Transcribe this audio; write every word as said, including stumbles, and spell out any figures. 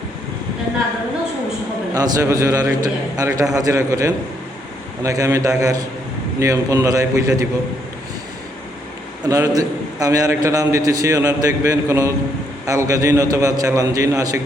এটা না ধরলেও সমস্যা হবে না। আচ্ছা হুজুর, আরেকটা আরেকটা হাজিরা করেন, ওনাকে আমি ডাকার নিয়ম পুনরায় বইলে দিব। ওনার আমি আরেকটা নাম দিতেছি, ওনার দেখবেন কোনো আলগাজিন অথবা চালানজিন আশিক।